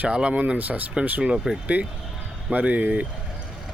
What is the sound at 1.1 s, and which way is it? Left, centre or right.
Speech, right.